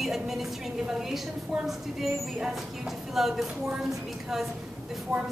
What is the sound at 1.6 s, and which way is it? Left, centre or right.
A woman's voice, centre.